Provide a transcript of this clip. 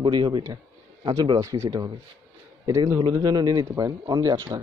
Body হবে এটা, আঁচল ব্লাউজ পিস এটা হবে। এটা কিন্তু হলুদের জন্য নিয়ে নিতে পারেন, অনলি 800 টাকা।